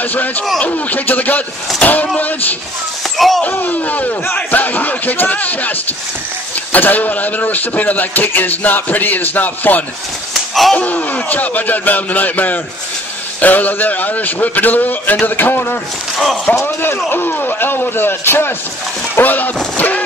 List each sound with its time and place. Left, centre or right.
0.0 s a man's voice: left
3.2 s speech: centre
3.4 s a man's voice: left
10.5 s slap: centre
10.8 s a man's voice: left
16.5 s speech: left
17.1 s a man's voice: left
19.1 s a man's voice: left